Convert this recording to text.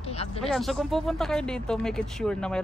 King Abdulaziz. Ayan, so kung pupunta kayo dito, make it sure na may